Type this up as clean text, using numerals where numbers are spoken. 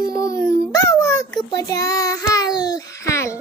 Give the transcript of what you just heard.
Membawa kepada hal-hal.